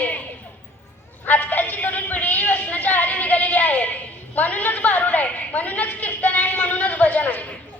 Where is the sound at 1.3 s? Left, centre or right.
Left.